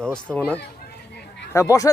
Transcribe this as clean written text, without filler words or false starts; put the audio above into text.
ব্যবস্থাপনা। হ্যাঁ, বসে।